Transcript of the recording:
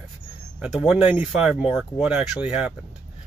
At the 195 mark, what actually happened?